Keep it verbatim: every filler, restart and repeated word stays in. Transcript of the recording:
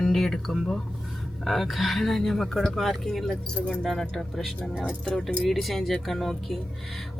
വണ്ടി എടുക്കുമ്പോൾ. കാരണം ഞമ്മക്കിവിടെ പാർക്കിംഗ് ഇല്ലാത്തത് കൊണ്ടാണ് കേട്ടോ പ്രശ്നം. ഞാൻ എത്ര വട്ടം വീട് ചേഞ്ച് ആക്കാൻ നോക്കി.